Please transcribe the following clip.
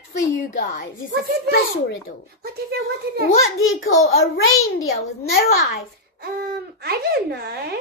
For you guys. It's a special riddle. What is it? What is it? What do you call a reindeer with no eyes? I don't know.